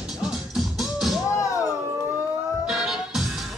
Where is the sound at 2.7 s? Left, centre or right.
Centre.